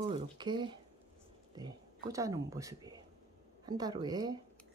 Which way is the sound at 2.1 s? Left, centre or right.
Centre.